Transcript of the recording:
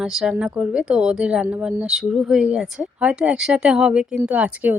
মাছ রান্না করবে। তো ওদের রান্না বান্না শুরু হয়ে গেছে, হয়তো একসাথে হবে, কিন্তু আজকে।